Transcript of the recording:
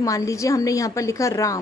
मान लीजिए हमने यहाँ पर लिखा राम।